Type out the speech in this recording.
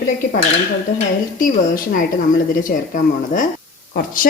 ഇതിലേക്ക് പകരം കുറച്ച് ഹെൽത്തി വേർഷനായിട്ട് നമ്മളിതിൽ ചേർക്കാൻ പോണത് കുറച്ച്.